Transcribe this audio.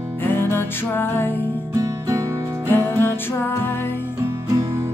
And I try, and I try.